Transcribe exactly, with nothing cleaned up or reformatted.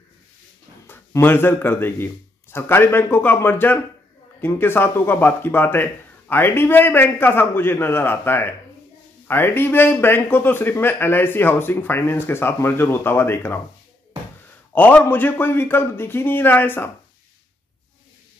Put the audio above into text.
Merger कर देगी। सरकारी बैंकों का मर्जर किनके साथ होगा बात की बात है। आईडीबीआई बैंक का साहब मुझे नजर आता है। आईडीबीआई बैंक को तो सिर्फ मैं LIC housing finance के साथ मर्जर होता हुआ देख रहा हूं और मुझे कोई विकल्प दिख ही नहीं रहा है साहब।